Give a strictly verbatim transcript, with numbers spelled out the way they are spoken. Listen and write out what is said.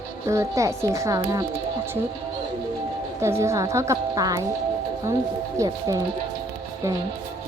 เออแตะสีขาวนะครับชึบ แตะสีขาวเท่ากับตายต้องเหยียบแดง แดง